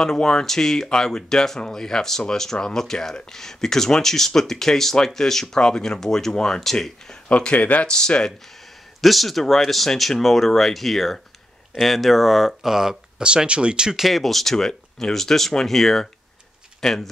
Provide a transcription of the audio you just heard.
Under warranty, I would definitely have Celestron look at it, because once you split the case like this, you're probably going to void your warranty. Okay, that said, this is the right Ascension motor right here, and there are essentially two cables to it. There's this one here and